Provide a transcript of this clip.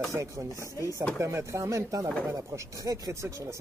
La synchronicité, ça me permettrait en même temps d'avoir une approche très critique sur la